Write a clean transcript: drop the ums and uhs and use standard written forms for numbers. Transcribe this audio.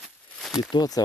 І то це.